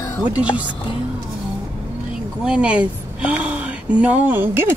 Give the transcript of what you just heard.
What did you spill? Oh my goodness. No, give it.